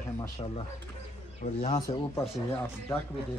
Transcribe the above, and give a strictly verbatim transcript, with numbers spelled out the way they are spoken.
है माशाल्लाह। और यहाँ से ऊपर से ये आप डक भी देख।